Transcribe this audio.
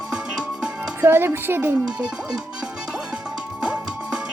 Şöyle bir şey deneyecektim.